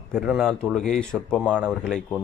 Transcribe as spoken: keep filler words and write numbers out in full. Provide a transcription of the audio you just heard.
பெருநாள் தொழுகை சொற்பமானவர்களை கொண்டு.